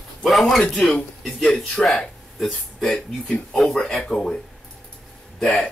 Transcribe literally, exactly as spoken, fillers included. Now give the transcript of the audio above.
What I want to do is get a track that's that you can over echo it, that.